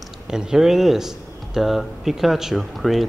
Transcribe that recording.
And here it is, the Pikachu created.